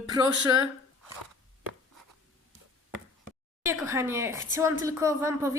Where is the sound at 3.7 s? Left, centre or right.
Centre.